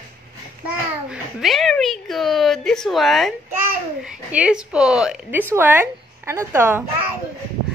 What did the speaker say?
Brown. Very good. This one? Yes po. This one? Ano to?